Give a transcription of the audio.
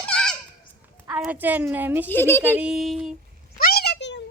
আর হচ্ছেন মিষ্টি ভিখারি।